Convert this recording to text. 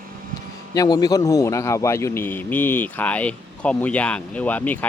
ยังบ่มีคนฮู้นะครับ ว่าอยู่นี่มีขายคอหมูย่าง หรือว่ามีขาย